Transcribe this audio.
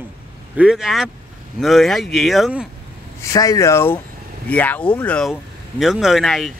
Huyết áp, người hay dị ứng, say rượu và uống rượu, những người này.